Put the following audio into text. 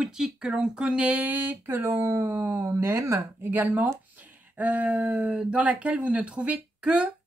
Boutique que l'on connaît, que l'on aime également, dans laquelle vous ne trouvez que